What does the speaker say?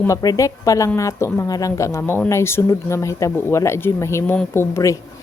Ma-predict pa lang nato, mga langga, nga mao nay sunod nga mahitabo, wala jud mahimong pobre.